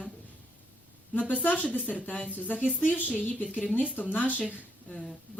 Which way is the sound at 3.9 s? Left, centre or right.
Left.